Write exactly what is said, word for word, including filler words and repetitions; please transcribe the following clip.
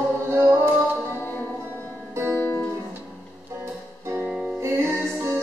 Loving you. Is this